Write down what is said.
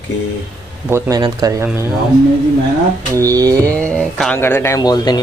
बहुत मेहनत कर रही हूँ मैं। मेरी मेहनत। ये काम करते टाइम बोलते नहीं।